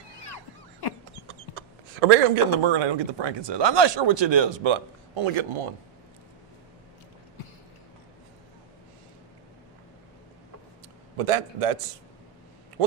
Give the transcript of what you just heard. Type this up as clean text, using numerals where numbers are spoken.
Or maybe I'm getting the myrrh and I don't get the frankincense. I'm not sure which it is, but I'm only getting one. But that's what